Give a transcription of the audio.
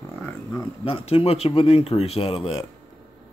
All right, not too much of an increase out of that.